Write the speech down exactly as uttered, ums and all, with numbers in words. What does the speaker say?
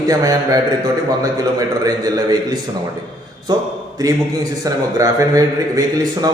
Lithium ion battery తోటి వంద kilometre range వెళ్ళే వెహికల్ ఇస్తున్నామండి. So three bookings ఇస్తేనేమో graphene vehicle ఇస్తున్నాము.